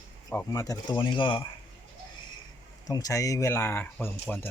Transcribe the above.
ออกมาแต่ละตัวนี่ก็ ต้องใช้เวลาพอสมควรแต่